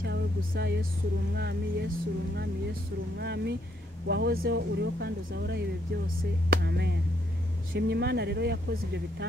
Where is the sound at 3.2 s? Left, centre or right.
Right.